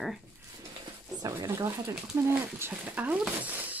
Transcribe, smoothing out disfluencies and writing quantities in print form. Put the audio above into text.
So we're gonna go ahead and open it and check it out.